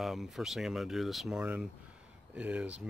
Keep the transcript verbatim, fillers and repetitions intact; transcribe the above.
Um, first thing I'm gonna do this morning is